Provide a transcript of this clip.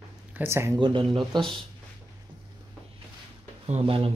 Khách sạn Golden Lotus. Bàn làm.